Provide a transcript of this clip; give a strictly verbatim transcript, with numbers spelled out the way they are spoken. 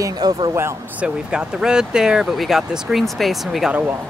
Overwhelmed. So we've got the road there, but we got this green space and we got a wall.